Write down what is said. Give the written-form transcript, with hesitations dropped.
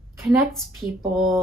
Connects people.